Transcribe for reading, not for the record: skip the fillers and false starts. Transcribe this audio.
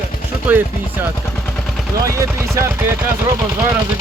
Що то є 50-ка? Ну а є 50-ка, яка зробить в два рази.